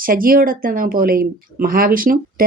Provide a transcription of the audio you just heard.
ശചിയോടൊത്തെന്ന പോലെയും മഹാവിഷ്ണു.